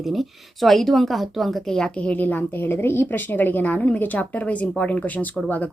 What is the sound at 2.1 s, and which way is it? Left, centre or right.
A woman's voice, left.